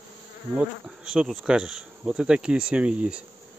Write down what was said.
Вот что тут скажешь. Вот и такие семьи есть.